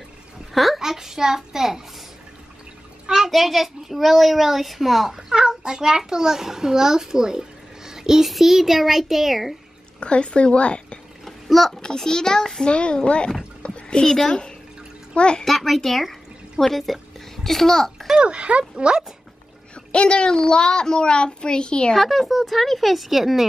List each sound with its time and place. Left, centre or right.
0.7 s a child's voice: centre
3.3 s a child's voice: centre
5.6 s a child's voice: centre
9.9 s a child's voice: left
11.2 s splash: centre
11.8 s a child's voice: centre
12.6 s a child's voice: left
13.6 s a sound: left
15.1 s a child's voice: left
15.4 s speech: centre
17.9 s a child's voice: centre
18.2 s speech: right
19.7 s a child's voice: left
21.9 s a child's voice: centre